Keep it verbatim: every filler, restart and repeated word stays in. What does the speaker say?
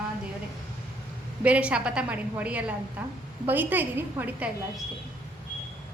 ದೇವರೇ. ಬೇರೆ ಶಪಥ ಮಾಡೀನಿ ಹೊಡಿಯಲ್ಲ ಅಂತ. ಬೈತಾ ಇದ್ದೀನಿ, ಹೊಡಿತಾ ಇಲ್ಲ ಅಷ್ಟೇ.